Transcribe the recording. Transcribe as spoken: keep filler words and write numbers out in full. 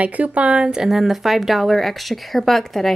My coupons, and then the five dollar extra care buck that I